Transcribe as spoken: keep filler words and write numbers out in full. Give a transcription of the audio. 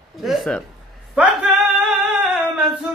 Ndeysaan. Fata.